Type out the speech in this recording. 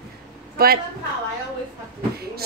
But Tell them how I always have to.